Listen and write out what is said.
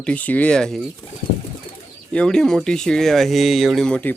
मोठी शिळी आहे, एवढी मोठी शिळी आहे, एवढी मोठी.